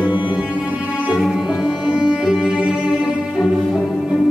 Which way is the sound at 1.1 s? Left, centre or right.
Centre.